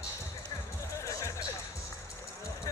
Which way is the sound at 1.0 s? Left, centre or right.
Left.